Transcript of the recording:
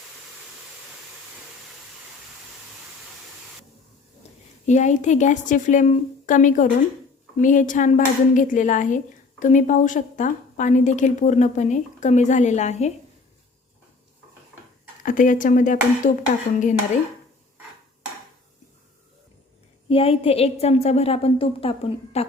या इथे गॅसची फ्लेम कमी करून मी हे छान भाजून घेतलेलं आहे. तुम्ही पाहू शकता पाणी देखील पूर्णपणे कमी झालेलं आहे. आता याच्यामध्ये आपण तूप टाकून घेणार आहे. या इथे 1 चमचाभर आपण तूप टाकून.